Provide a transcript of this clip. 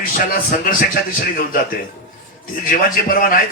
आयुष्याला संघर्षाच्या दिशेने घेऊन जाते. ती जीवाची पर्वा नाही.